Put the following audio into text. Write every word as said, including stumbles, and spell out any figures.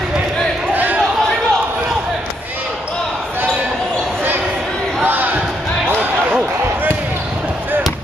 Oh.